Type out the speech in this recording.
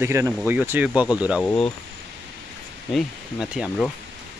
देखिरहनु भएको यो चाहिँ बगलधुरा हो है, माथि हाम्रो।